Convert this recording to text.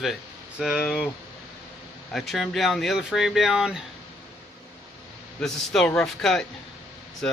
So I trimmed down the other frame down. This is still a rough cut. So.